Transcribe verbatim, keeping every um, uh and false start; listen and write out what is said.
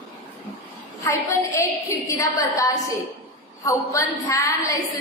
हाय पण एक खिडकीना प्रकार शे. हाऊ पण ध्यान.